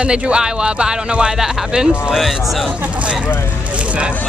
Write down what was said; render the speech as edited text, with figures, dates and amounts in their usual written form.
And they drew Iowa, but I don't know why that happened. Wait, so, wait.